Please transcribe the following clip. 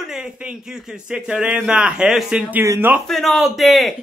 You think you can sit around my house and do nothing all day?